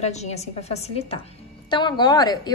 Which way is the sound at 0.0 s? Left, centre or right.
Left.